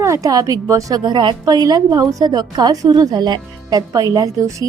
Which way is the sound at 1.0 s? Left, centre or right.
Right.